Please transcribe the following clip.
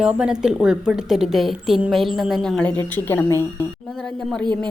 പ്രലോഭനത്തിൽ ഉൾപ്പെടുത്തരുതേ, തിന്മയിൽ നിന്ന് ഞങ്ങളെ രക്ഷിക്കണമേ. നന്മ നിറഞ്ഞ മറിയമേ.